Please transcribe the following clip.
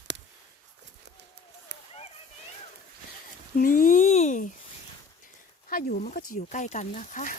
นี่ ถ้าอยู่มันก็จะอยู่ใกล้กันนะคะ